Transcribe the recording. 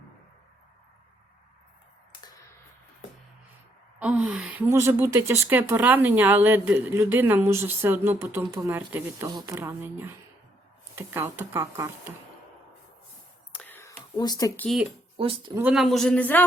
Ой, може бути тяжке поранення, але людина може все одно потім померти від того поранення. Така карта. Ось такі, ось вона може не зразу.